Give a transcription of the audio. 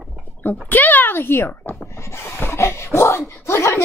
Now get out of here! One, look, I'm